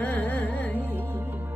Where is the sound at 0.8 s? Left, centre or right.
Right.